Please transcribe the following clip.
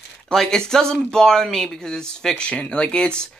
Like, it doesn't bother me because it's fiction. Like, it's